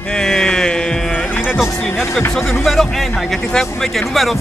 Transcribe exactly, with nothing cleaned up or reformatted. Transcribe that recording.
Ε, είναι το χριστουγεννιάτικο επεισόδιο νούμερο ένα, γιατί θα έχουμε και νούμερο.